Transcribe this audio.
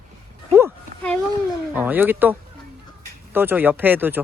우와. 잘 먹는다. 여기 또 줘. 옆에도 줘.